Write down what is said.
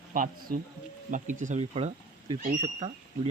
पाच सूप, बाकीची सगळी फळं तुम्ही पाहू शकता. व्हिडिओ.